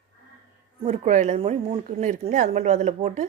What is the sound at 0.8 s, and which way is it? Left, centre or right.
Speech, right.